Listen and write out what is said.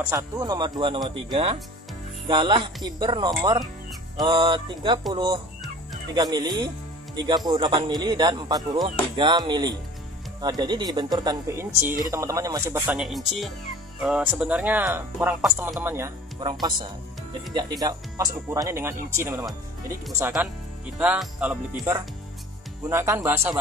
1, nomor 2, nomor 3. Galah fiber nomor 33 mili, 38 mili, dan 43 mili. Nah, jadi dibenturkan ke inci. Jadi teman-teman yang masih bertanya inci, sebenarnya kurang pas teman-teman ya, kurang pas ya. Jadi tidak pas ukurannya dengan inci teman-teman. Jadi usahakan kita kalau beli fiber gunakan bahasa.